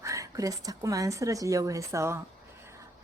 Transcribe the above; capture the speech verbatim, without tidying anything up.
그래서 자꾸만 쓰러지려고 해서.